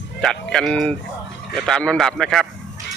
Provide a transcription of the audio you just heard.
จัดกัน ตามลำดับนะครับ